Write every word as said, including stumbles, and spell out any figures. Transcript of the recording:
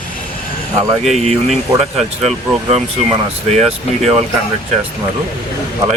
అలాగే ఈవినింగ్ కూడా cultural programmes మన శ్రేయాస్ మీడియా వాళ్ళు కండక్ట్ చేస్తున్నారు. అలాగే.